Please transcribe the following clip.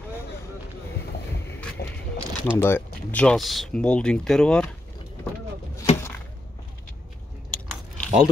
Мындай джаз молдингдери бар.